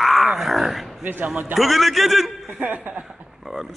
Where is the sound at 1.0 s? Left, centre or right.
Right.